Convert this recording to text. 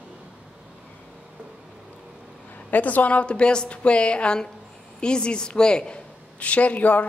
It is one of the best way and easiest way to share your